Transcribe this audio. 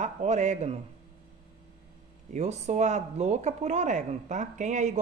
Orégano. Eu sou a louca por orégano, tá? Quem aí